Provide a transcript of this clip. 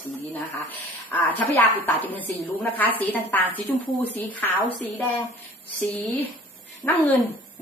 สีนะคะ ชัพยากุตตะจะเป็นสีรุ้งนะคะ สีต่างๆ สีชมพู สีขาว สีแดง สีน้ำเงิน